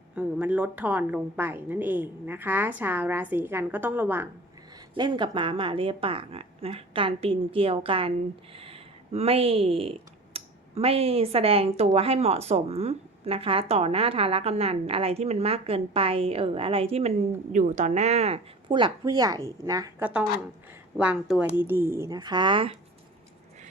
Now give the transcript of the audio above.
มันลดทอนลงไปนั่นเองนะคะ ชาวราศีกันก็ต้องระวัง เล่นกับหมาหมาเลียปากอะนะการปีนเกลียวการ ไม่แสดงตัวให้เหมาะสมนะคะ ต่อหน้าธารกำนันอะไรที่มันมากเกินไปอะไรที่มันอยู่ต่อหน้าผู้หลักผู้ใหญ่นะก็ต้องวางตัวดีๆนะคะ